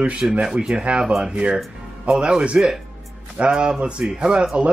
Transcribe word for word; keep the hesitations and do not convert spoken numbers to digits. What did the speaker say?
That we can have on here. Oh, that was it. Um, let's see. How about eleven?